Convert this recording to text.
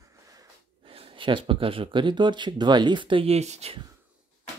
Сейчас покажу коридорчик. Два лифта есть.